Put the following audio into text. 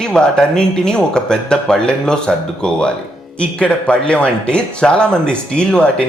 వాటన్నింటినీ ఒక పెద్ద పళ్ళెంలో సర్దుకోవాలి. ఇక్కడ పళ్ళెం అంటే చాలా మంది స్టీల్ వాటిని.